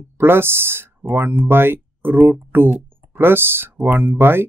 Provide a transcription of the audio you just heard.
plus 1 by root 2 plus 1 by